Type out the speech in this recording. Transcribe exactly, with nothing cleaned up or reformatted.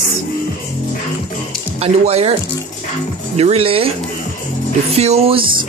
And the wire, the relay, the fuse.